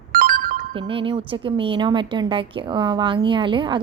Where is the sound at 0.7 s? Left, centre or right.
Right.